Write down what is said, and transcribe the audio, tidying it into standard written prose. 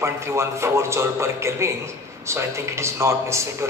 0.314 joule per Kelvin. So I think it is not necessary to.